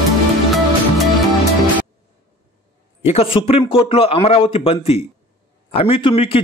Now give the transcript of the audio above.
ఇక సుప్రీంకోర్టులో అమరావతి బంతి. అమీతుమీకి.